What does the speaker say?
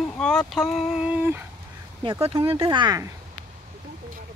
Ob thoob, niam koj thoob nyob twg a?